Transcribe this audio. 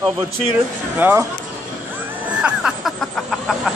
Of a cheater. No.